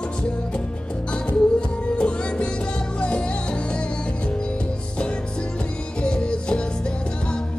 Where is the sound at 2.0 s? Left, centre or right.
Left.